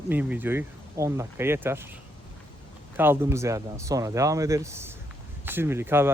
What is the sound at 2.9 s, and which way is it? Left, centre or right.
Speech, centre.